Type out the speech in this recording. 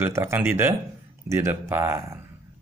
Diletakkan di depan.